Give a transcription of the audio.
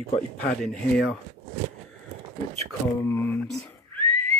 You've got your pad in here, which comes.